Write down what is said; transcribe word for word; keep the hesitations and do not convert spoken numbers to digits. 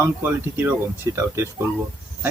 Sound quality কীরকম সেটাও test করব।